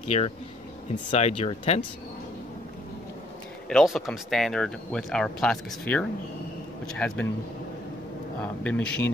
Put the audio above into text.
Gear inside your tent. It also comes standard with our PlasticSphere, which has been machined.